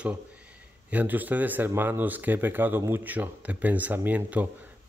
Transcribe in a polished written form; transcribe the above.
Y ante ustedes, hermanos, que he pecado mucho de pensamiento,